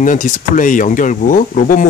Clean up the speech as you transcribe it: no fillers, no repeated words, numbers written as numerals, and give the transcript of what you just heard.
있는 디스플레이 연결부, 로봇.